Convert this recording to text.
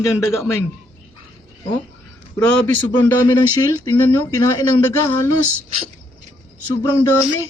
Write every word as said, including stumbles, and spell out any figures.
Yung daga, Meng. Oh, grabe, sobrang dami ng shell. Tingnan nyo, kinain ng daga halos. Sobrang dami.